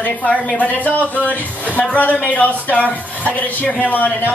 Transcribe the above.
They fired me, but it's all good. My brother made All-Star. I gotta cheer him on, and now.